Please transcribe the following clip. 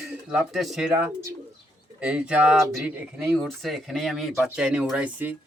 লাভটা সেরা। এইটা ব্রিড এখানেই উঠছে, এখানেই আমি বাচ্চা এনে উড়াইছি।